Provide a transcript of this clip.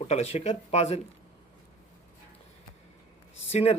Puttala Shekhar, Faasil, senior.